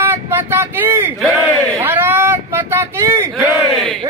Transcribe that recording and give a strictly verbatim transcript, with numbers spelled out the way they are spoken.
માતા કી જય! ભારત માતા કી જય!